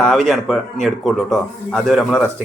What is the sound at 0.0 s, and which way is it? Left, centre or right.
A man's voice, centre.